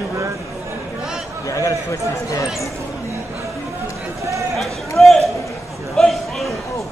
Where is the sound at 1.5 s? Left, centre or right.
Left.